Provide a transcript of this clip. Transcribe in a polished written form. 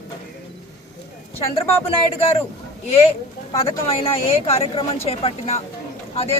చంద్రబాబు నాయుడు గారు ఏ పథకమైనా ఏ కార్యక్రమం చేపట్టినా అదే.